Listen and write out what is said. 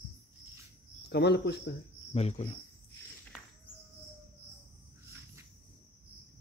कमल पुष्प है। बिल्कुल।